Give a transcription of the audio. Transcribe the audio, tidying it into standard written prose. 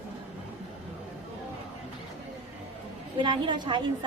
เวลาที่เราใช้